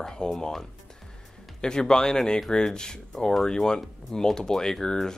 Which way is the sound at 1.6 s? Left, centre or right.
Left.